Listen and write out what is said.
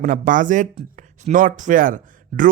না। Budget not fair.